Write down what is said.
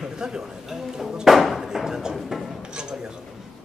竹はね、大体わかりやすい。